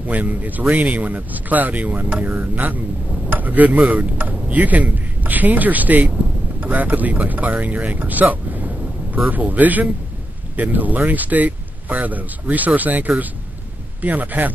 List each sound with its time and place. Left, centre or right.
0.0 s speech: right